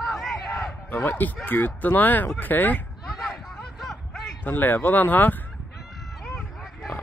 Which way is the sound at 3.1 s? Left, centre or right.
Centre.